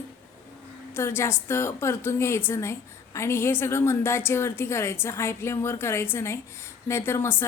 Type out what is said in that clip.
तर जास्त परतून घ्यायचं नाही आणि हे सगळं मंद आचेवरती करायचं, हाय फ्लेमवर करायचं नाही, नाहीतर मसाला.